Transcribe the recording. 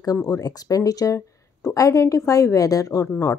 Income or expenditure to identify whether or not.